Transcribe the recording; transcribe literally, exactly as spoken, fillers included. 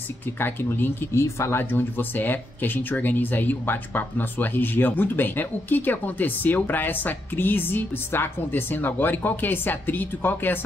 Clicar aqui no link e falar de onde você é, que a gente organiza aí um bate-papo na sua região. Muito bem, né? O que que aconteceu para essa crise está acontecendo agora e qual que é esse atrito e qual que é essa